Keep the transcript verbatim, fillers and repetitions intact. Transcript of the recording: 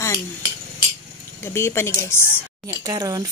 Gabi pa ni guys. Nya karon.